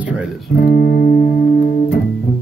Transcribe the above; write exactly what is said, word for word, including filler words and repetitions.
Try this.